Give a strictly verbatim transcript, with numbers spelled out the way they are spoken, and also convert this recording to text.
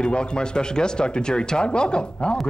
To welcome our special guest, Doctor Jerry Todd. Welcome. Oh,